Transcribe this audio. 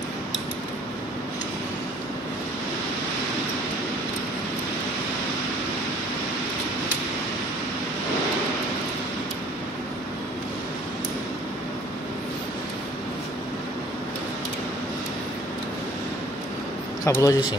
差不多就行。